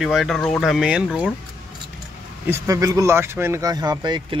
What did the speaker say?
Divider road है, main road, इस पे बिल्कुल लास्ट में इनका यहाँ पे एक।